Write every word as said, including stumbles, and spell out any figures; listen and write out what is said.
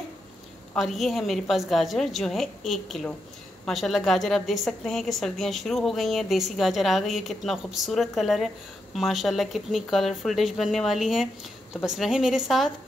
और ये है मेरे पास गाजर जो है एक किलो। माशाल्लाह गाजर आप देख सकते हैं कि सर्दियाँ शुरू हो गई हैं, देसी गाजर आ गई है, कितना खूबसूरत कलर है माशाल्लाह, कितनी कलरफुल डिश बनने वाली है। तो बस रहें मेरे साथ।